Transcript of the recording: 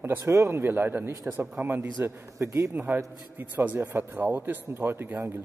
Und das hören wir leider nicht, deshalb kann man diese Begebenheit, die zwar sehr vertraut ist und heute gern